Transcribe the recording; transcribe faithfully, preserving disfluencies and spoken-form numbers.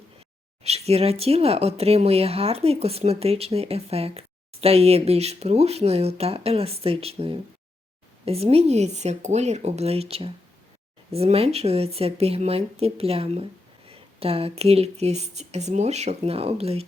Шкіра тіла отримує гарний косметичний ефект, стає більш пружною та еластичною. Змінюється колір обличчя, зменшуються пігментні плями та кількість зморшок на обличчі.